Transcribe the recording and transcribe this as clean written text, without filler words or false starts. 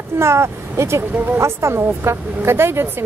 На этих остановках, когда идет.